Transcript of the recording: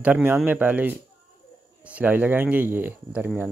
दरमियान में पहले सिलाई लगाएंगे, ये दरमियान।